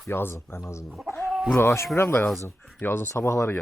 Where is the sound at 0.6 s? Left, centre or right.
Left.